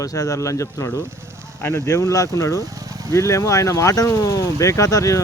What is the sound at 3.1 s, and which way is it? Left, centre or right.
Speech, left.